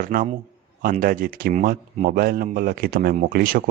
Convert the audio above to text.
સરનામું, અંદાજિત કિંમત, મોબાઈલ નંબર લખી તમે મોકલી શકો.